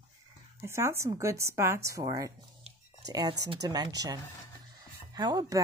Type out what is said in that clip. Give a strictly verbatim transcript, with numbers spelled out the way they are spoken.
I found some good spots for it to add some dimension. How about